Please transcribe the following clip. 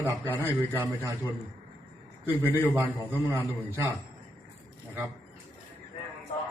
ระดับการให้บริการประชาชน ซึ่งเป็นนโยบายของสำนักงานตำรวจแห่งชาติ นะครับ